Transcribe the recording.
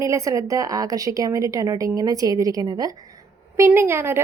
ശ്രദ്ധ ആകർഷിക്കാൻ വേണ്ടിയിട്ടാണ് കേട്ടോ ഇങ്ങനെ ചെയ്തിരിക്കുന്നത്. പിന്നെ ഞാനൊരു